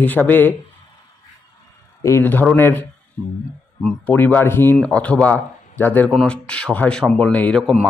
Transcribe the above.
হিসাবে এই ধরনের পরিবারহীন অথবা যাদের কোনো সহায় সম্বল নেই এরকম।